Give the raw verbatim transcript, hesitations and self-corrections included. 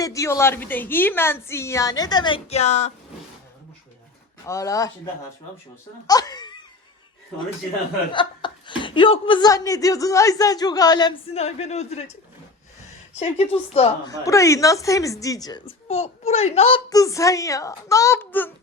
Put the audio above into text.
Diyorlar bir de He-Man'sin ya. Ne demek ya? Varmış o ya. Allah. İçinde karışmamış olsana. Onun içine var. Yok mu zannediyordun? Ay sen çok alemsin. Ay beni öldürecek. Şevket Usta, Tamam, burayı nasıl temizleyeceğiz? Bu, burayı ne yaptın sen ya? Ne yaptın?